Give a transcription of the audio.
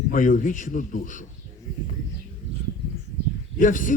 Мою вічну душу. Я всім.